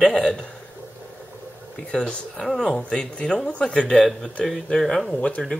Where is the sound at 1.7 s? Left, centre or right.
Left.